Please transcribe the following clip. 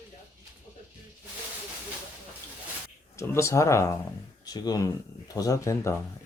좀 더 자라. 지금 더 자도 된다.